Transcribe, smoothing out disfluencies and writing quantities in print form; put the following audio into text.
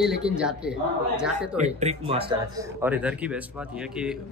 लेकिन जाते तो एक ट्रिक मास्टर है। और इधर की बेस्ट बात यह है कि।